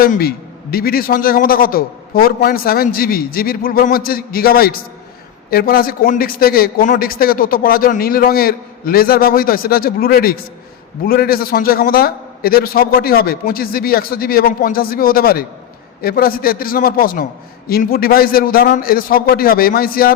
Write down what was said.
MB। DVD সঞ্চয় ক্ষমতা কত? 4.7 জিবি। জিবির ফুল ফর্ম হচ্ছে গিগাবাইটস। এরপর আছে কোন ডিস্ক থেকে তথ্য পড়ার জন্য নীল রঙের লেজার ব্যবহৃত হয়? সেটা হচ্ছে ব্লুরে ডিস্ক। ব্লুরে ডিস্কের সঞ্চয় ক্ষমতা এদের সবকটি হবে 25 জিবি, 100 জিবি এবং 50 জিবি হতে পারে। এরপর আসি 33 নম্বর প্রশ্ন, ইনপুট ডিভাইসের উদাহরণ এদের সবকটি হবে MICR।